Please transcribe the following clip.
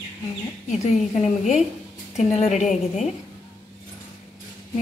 ಇದು ಈಗ ನಿಮಗೆ ತಿನ್ನಲು ರೆಡಿಯಾಗಿದೆ.